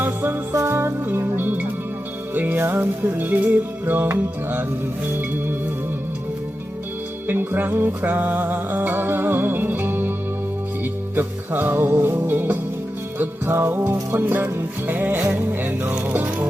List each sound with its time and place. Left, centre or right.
0.0 s music: right
7.3 s music: right
11.1 s music: right